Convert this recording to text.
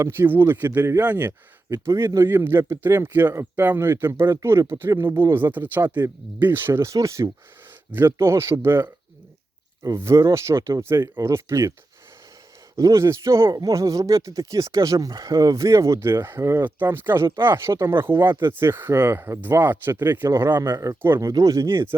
Ті вулики дерев'яні, відповідно, їм для підтримки певної температури потрібно було затрачати більше ресурсів для того, щоб вирощувати оцей розплід. Друзі, з цього можна зробити такі, скажімо, виводи. Там скажуть, а що там рахувати цих 2 чи 3 кілограми корму. Друзі, ні, це